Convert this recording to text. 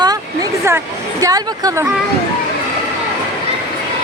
Ne güzel. Gel bakalım.